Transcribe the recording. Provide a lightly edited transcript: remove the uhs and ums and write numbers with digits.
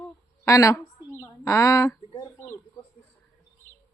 Ano? Ah. Be careful because this.